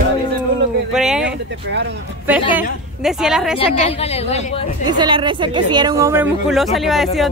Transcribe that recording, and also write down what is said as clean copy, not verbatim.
Pero es que decía la reza que, dice la reza que si era un hombre musculoso le iba a decir.